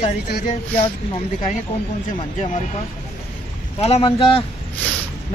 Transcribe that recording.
सारी चीज़ें प्याज हम दिखाएंगे कौन कौन से मंजे हमारे पास। काला मंजा।